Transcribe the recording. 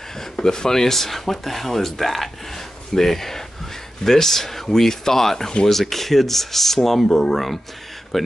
The funniest, what the hell is that? This we thought was a kid's slumber room, but